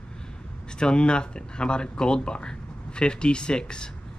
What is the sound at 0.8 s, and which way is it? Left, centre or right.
Speech, left.